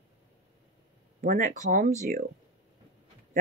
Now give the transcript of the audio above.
One that calms you.